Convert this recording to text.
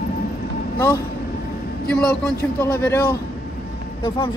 No, tímhle ukončím tohle video. Doufám, že